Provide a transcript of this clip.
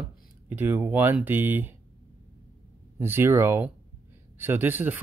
You do 1D 0. So this is the